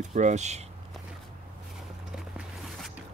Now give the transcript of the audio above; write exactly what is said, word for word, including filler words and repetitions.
Brush.